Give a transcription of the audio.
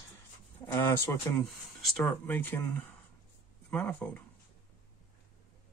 So I can start making the manifold.